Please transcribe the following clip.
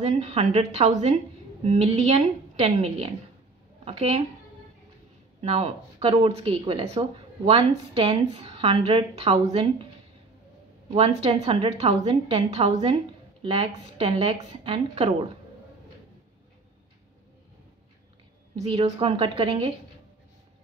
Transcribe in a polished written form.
100,000, million, 10 million. Okay, now crores के equal है। So ones, tens, 100,000, ones, tens, 100,000, 10,000, lakhs, 10 lakhs and crore. Zeros को हम cut करेंगे।